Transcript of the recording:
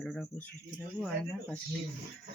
ভালো রাখো, সুস্থ রাখো, আর আমার পাশে থেকো।